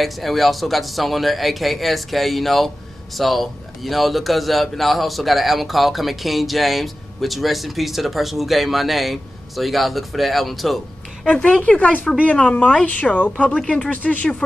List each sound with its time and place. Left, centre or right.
0.0 s a man's voice: centre
11.2 s speech: centre